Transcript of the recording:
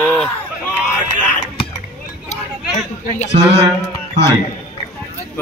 7-5.